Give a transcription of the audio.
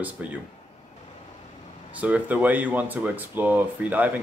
For you. So if the way you want to explore freediving